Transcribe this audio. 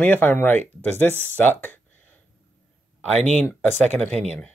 Me if I'm right. Does this suck? I need a second opinion.